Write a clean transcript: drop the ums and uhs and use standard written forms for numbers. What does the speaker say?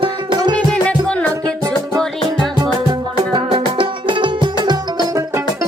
তুমি বিনা কোনো কিছু করি না কল্পনা।